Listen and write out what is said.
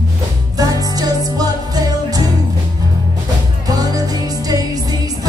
That's just what they'll do. One of these days, these